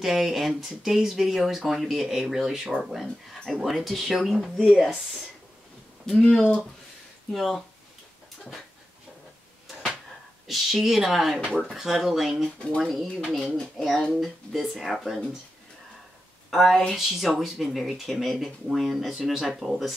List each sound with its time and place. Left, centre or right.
0.0 s speech: centre
6.0 s speech: centre
7.3 s speech: centre
10.4 s speech: centre
12.6 s speech: centre
14.1 s speech: centre
16.4 s speech: centre
19.3 s speech: centre
19.6 s speech: centre